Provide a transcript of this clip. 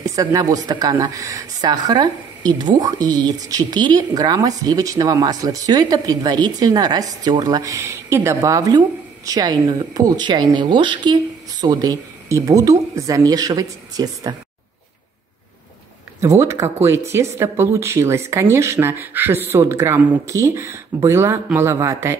Из 1 стакана сахара и 2 яиц, 4 грамма сливочного масла. Все это предварительно растерла. И добавлю пол чайной ложки соды и буду замешивать тесто. Вот какое тесто получилось. Конечно, 600 грамм муки было маловато.